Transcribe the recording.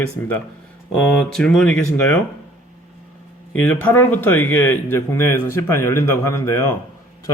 하겠습니다. 질문이 계신가요? 이제 8월부터 이게 이제 국내에서 시판이 열린다고 하는데요.